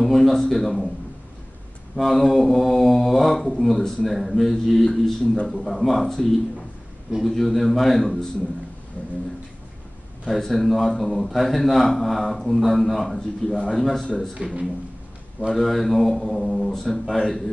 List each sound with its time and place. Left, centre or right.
0.0 s a man's voice: centre
2.0 s a man's voice: centre
7.2 s a man's voice: centre
10.2 s a man's voice: centre
14.3 s speech: centre
15.4 s a man's voice: centre